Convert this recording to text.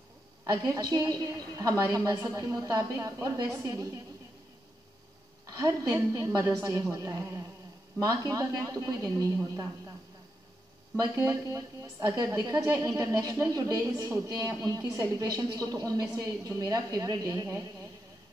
अगरचे हमारे मज़हब के मुताबिक और वैसे भी हर दिन मदर्स डे होता है, माँ के बगैर तो कोई दिन नहीं होता, मगर अगर देखा जाए इंटरनेशनल जो डेज होते हैं उनकी सेलिब्रेशंस को, तो उनमें से जो मेरा फेवरेट डे है।